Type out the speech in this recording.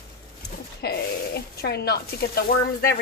Okay, trying not to get the worms everywhere.